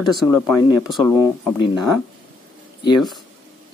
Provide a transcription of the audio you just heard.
singular பாயிண்ட்னு எப்போ சொல்லுவோம் அப்படின்னா, இஃப்